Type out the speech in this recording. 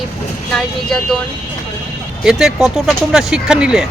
নারী নির্যাতন। এতে কতটা তোমরা শিক্ষা নিলে?